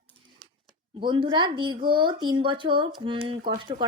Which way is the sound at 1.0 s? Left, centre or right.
Centre.